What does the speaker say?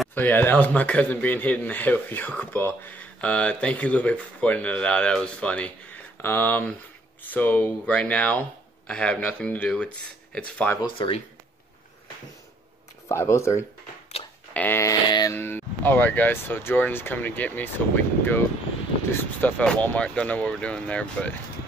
So yeah, that was my cousin being hit in the head with a yoga ball. Thank you, Lupe, for pointing that out. That was funny. So right now, I have nothing to do. It's 5:03. 5:03. And all right, guys, so Jordan's coming to get me so we can go do some stuff at Walmart. Don't know what we're doing there, but.